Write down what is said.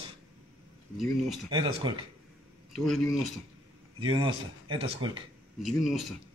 90. Это сколько? Тоже 90. 90. Это сколько? 90.